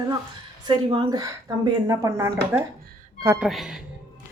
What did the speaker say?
தான். சரி வாங்க, தம்பி என்ன பண்ணான்றதை காட்டுறேன்.